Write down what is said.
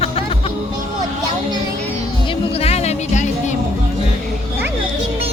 กินไปหมดแล้วไง กินหมูกระทะอะไรมีแต่ไอติม ก็หนูกินไป